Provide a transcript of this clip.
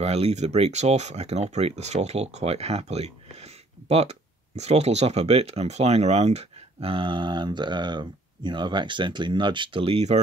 If I leave the brakes off, I can operate the throttle quite happily. But the throttle's up a bit, I'm flying around, and I've accidentally nudged the lever.